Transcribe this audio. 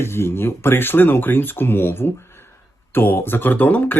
Перейшли на українську мову, то за кордоном.